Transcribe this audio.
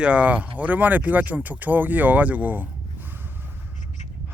야, 오랜만에 비가 좀 촉촉이 와가지고.